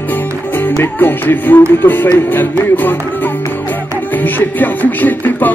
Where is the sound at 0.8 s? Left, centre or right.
Left.